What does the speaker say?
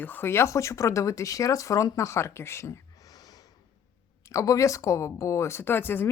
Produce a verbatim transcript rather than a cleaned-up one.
Я хочу продивити ще раз фронт на Харківщині. Обов'язково, бо ситуація змінюється.